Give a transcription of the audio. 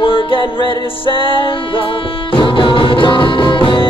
We're getting ready to send the junk on the way.